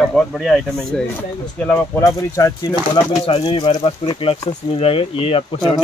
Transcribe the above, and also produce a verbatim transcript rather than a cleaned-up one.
बहुत बढ़िया आइटम है ये। उसके अलावा कोल्हापुरी साज चाहिए तो कोल्हापुरी साज में भी हमारे पास पूरे कलेक्शन मिल जाएंगे। ये आपको।